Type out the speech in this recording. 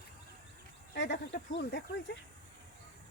এই দেখো একটা ফুল, দেখো এই যে।